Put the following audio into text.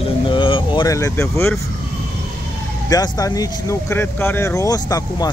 În orele de vârf. De asta nici nu cred că are rost acum.